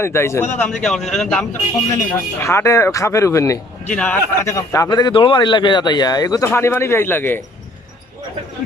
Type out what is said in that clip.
নিতে আইছেন? দাম দিকে দাম কমলে নিব। হাটে খাপের উপর নি? জি না, হাটে খাপ। তা আপনি দেখি দৌড় মারিলা পেঁয়াজ আতাইয়া, এগু তো পানি পানি পেঁয়াজ লাগে।